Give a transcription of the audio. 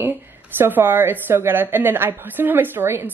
So far, it's so good. And then I posted on my story and